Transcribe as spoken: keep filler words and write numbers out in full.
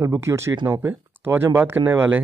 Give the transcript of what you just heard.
Book your seat now पे। तो आज हम बात करने वाले हैं।